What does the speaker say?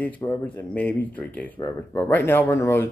Subscribers and maybe 3K subscribers. But right now we're on the road.